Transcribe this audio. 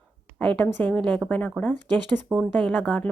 Items ఏమీ లేకపోయినా కూడా జస్ట్ స్పూన్తో ఇలా ఘాట్లు.